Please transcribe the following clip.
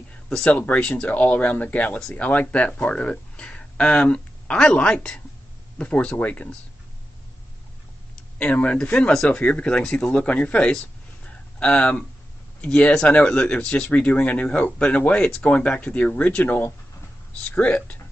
the celebrations all around the galaxy. I liked that part of it. I liked The Force Awakens. And I'm going to defend myself here because I can see the look on your face. Yes, I know it was just redoing A New Hope, but in a way it's going back to the original script.